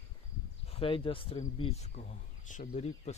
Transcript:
Федя Стрембіцького. Шаберік.